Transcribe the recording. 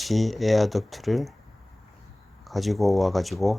Air duct를 가지고 와 가지고.